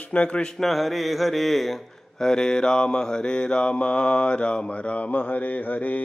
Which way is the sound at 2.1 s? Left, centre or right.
Centre.